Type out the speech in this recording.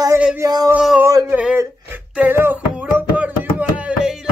Academia va a volver, te lo juro por mi madre.